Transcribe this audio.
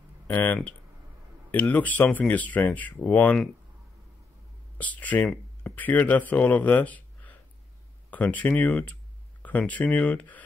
And it looks something strange. One stream appeared after all of that, continued, continued.